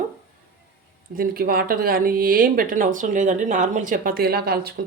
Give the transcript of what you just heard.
దీనికి వాటర్ కానీ ఏం పెట్టని అవసరం లేదండి. నార్మల్ చపాతీ ఎలా కాల్చుకుంటాం.